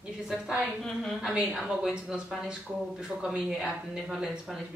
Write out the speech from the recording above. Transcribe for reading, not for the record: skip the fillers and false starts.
Give yourself time. I mean, I'm not going to no Spanish school before coming here. I've never learned Spanish.